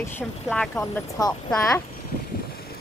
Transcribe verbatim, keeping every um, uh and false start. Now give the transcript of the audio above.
Flag on the top there.